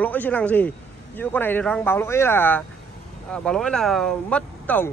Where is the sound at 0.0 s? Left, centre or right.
Centre.